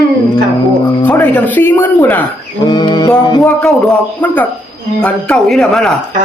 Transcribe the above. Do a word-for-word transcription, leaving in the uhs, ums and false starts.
มค่ะปู่ เขาได้ตั้งสี่หมื่นบุญน่ะ ดอกบัวเก้าดอกมันก็อันเก้าอยู่แล้วมันล่ะ ค่ะ